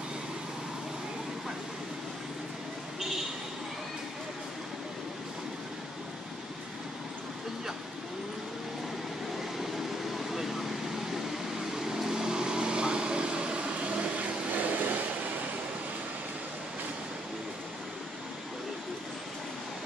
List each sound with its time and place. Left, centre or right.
10.1 s vehicle: centre; by 15.0 s right